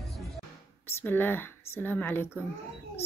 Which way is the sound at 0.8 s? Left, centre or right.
Left.